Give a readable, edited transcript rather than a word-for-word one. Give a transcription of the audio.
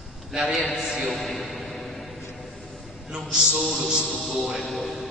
La reazione, non solo stupore.